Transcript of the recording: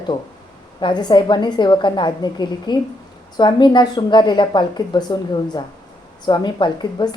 तो. राजेसाहेबांनी सेवकांना आज्ञा केली की स्वामींना शृंगारलेल्या पालखीत बसवून घेऊन जा. स्वामी पालखीत बसले.